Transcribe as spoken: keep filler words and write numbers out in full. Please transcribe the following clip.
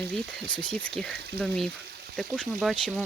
Від сусідських домів. Також ми бачимо.